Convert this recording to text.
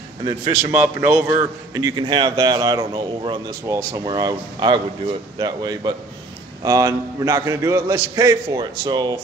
And then fish them up and over, and you can have that, I don't know, over on this wall somewhere. I would do it that way, but we're not going to do it unless you pay for it. So.